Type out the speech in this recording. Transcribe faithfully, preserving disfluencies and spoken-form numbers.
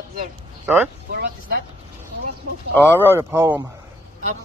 Sir, Sorry? For what is that? Oh, I wrote a poem.